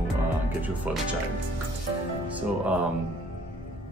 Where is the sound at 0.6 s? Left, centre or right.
Centre.